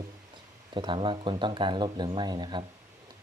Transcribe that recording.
จะถามว่าคุณต้องการลบหรือไม่นะครับ